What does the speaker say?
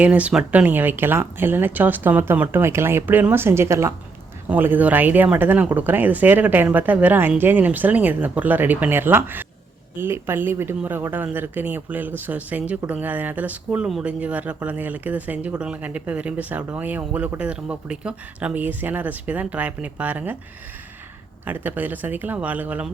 Mayonnaise மட்டும் நீங்கள் வைக்கலாம், இல்லைன்னா சாஸ் டொமேட்டோ மட்டும் வைக்கலாம். எப்படி வேணுமோ செஞ்சுக்கலாம். உங்களுக்கு இது ஒரு ஐடியா மட்டும் தான் நான் கொடுக்குறேன். இது செய்கிறக்கு டைம் பார்த்தா வெறும் 5 நிமிஷத்தில் நீங்கள் இந்த பொருளை ரெடி பண்ணிடலாம். பள்ளி விடுமுறை கூட வந்திருக்கு. நீங்கள் பிள்ளைகளுக்கு செஞ்சு கொடுங்க. அதே நேரத்தில் ஸ்கூலில் முடிஞ்சு வர்ற குழந்தைகளுக்கு இதை செஞ்சு கொடுங்களேன், கண்டிப்பாக விரும்பி சாப்பிடுவாங்க. ஏன் உங்களுக்கு கூட இது ரொம்ப பிடிக்கும். ரொம்ப ஈஸியான ரெசிபி தான், ட்ரை பண்ணி பாருங்கள். அடுத்த பதிவில் சந்திக்கலாம். வாழ்க வளமுடன்.